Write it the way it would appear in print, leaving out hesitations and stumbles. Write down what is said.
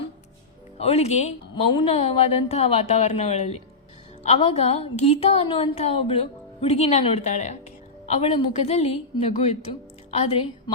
ಅವಳಿಗೆ ಮೌನವಾದಂತಹ ವಾತಾವರಣ ಅವಳಲ್ಲಿ. ಆವಾಗ ಗೀತಾ ಅನ್ನುವಂಥ ಒಬ್ಬಳು ಹುಡುಗಿನ ನೋಡ್ತಾಳೆ ಆಕೆ. ಅವಳ ಮುಖದಲ್ಲಿ ನಗು ಇತ್ತು, ಆದರೆ.